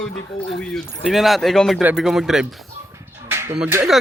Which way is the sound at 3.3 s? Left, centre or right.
Right.